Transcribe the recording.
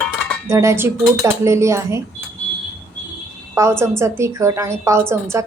धण्याची पूड टाकलेली आहे. पाव चमचा तिखट आणि पाव चमचा.